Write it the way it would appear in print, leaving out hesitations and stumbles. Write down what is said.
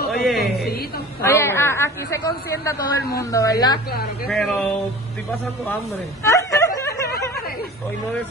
Oye, aquí se consienta todo el mundo, ¿verdad? Claro que pero estoy pasando hambre. Hoy no.